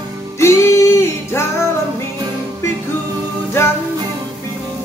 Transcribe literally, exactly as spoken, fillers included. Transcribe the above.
Di dalam mimpiku dan mimpimu.